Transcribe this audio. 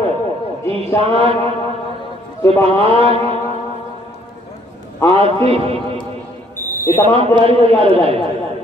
जीशान, सुबहान, आसिफ, ये तमाम खिलाड़ी तैयार हो जाए।